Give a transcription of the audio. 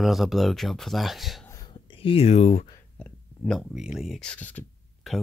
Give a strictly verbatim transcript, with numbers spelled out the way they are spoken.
Another blowjob for that. Ew. Not really, it's just a